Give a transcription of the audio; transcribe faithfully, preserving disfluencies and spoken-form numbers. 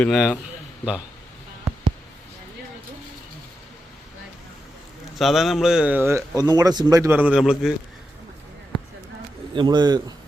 പിന്നെ എന്താ സാധാരണ നമ്മൾ ഒന്നും കൂടെ സിമ്പിളായിട്ട് പറയുന്നത്, നമ്മൾക്ക് നമ്മൾ.